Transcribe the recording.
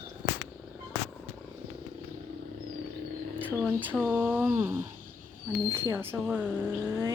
ชวนชม วันนี้เขียวเสวย